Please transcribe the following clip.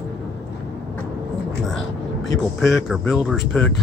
People pick or builders pick.